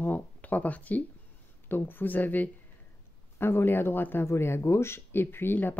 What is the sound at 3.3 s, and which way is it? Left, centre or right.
Speech, left.